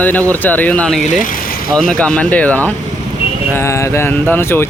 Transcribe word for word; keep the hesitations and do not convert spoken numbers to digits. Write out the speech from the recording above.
അതിനെക്കുറിച്ച് അറിയുന്നതാണെങ്കിൽ അതൊന്ന് കമൻറ്റ് ചെയ്തണം. ഇത് എന്താണെന്ന് ചോദിച്ചു.